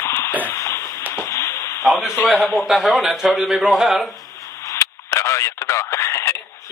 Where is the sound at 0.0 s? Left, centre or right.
Left.